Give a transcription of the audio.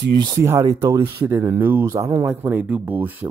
Do you see how they throw this shit in the news? I don't like when they do bullshit.